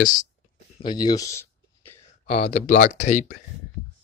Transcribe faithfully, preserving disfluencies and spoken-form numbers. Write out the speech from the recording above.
Just I use uh, the black tape.